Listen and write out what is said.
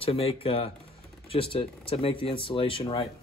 To make the installation right.